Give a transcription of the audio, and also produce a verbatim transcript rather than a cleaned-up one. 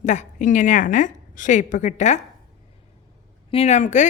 ദാ ഇങ്ങനെയാണ് ഷേപ്പ് കിട്ടുക. ഇനി നമുക്ക്